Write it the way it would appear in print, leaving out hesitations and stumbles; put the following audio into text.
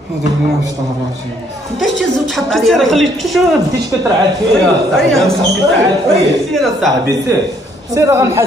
أعوذ بالله من الشيطان الرجيم. انت تهز وتحط عليا. سير خلي شو بديت كترعد فيا صاحبي، كترعد فيا. سير اصاحبي سير سير. غنحاج.